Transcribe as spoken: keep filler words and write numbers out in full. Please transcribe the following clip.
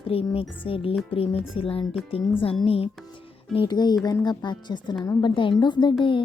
Premix, idli premix, ఇలాంటి things అన్నీ నీట్గా ఈవెన్గా ప్యాక్ చేస్తున్నాను. But the end of the day.